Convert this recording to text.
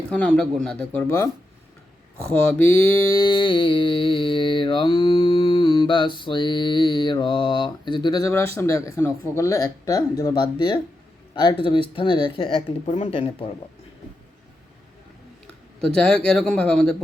এখন আমরা গুণাদে করব। খবীরম বাসীরা, এই যে দুটো জবর আসছে, আমরা এখানে অক্ষ করলে একটা জবর বাদ দিয়ে আরেকটা জবর স্থানে রেখে এক লিপ পরিমাণ টেনে পড়ব। তো যাই হোক, এরকমভাবে আমাদের।